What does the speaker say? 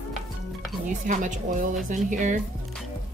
Can you see how much oil is in here?